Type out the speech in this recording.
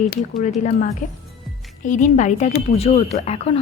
Ready করে দিলাম মাকে। এই দিন বাড়িতে আগে পুজো হতো, এখন।